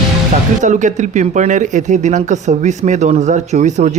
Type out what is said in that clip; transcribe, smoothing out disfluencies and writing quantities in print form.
साक्री तालुक्यातील पिंपळनेर येथे दिनांक 26 मे 2024 रोजी.